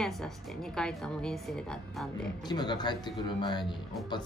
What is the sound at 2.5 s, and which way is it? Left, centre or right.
A man's voice, centre.